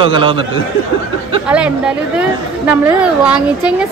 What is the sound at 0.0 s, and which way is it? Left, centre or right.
Speech, centre.